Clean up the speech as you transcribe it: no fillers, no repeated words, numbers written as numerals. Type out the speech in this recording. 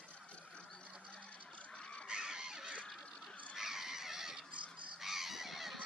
(no speech)